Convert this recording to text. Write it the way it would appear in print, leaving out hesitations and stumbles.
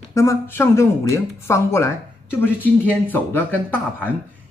那么上证50翻过来，这不是今天走的跟大盘。